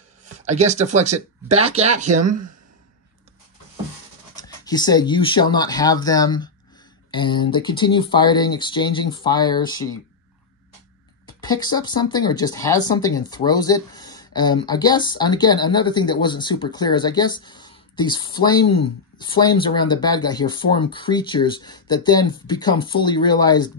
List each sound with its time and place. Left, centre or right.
0.2 s speech: centre
4.4 s speech: centre
11.2 s speech: centre